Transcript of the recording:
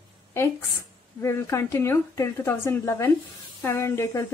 X will continue till 2011 and it will be